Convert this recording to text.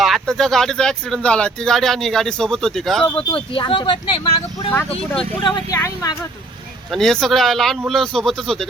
आता ज्या गाडीचा ॲक्सिडेंट झाला, ती गाडी आणि ही गाडी सोबत होती का? सोबत होती आमच्या. सोबत नाही, माग पुढे होती. ती मागं पुढं होते. पुढे होती, आम्ही माग होतो. आणि हे सगळे लहान मुलं सोबतच होते.